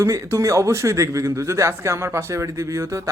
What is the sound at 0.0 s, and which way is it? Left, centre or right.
A man's voice, right.